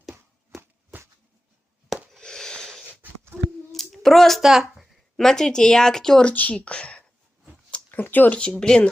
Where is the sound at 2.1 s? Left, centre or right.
Centre.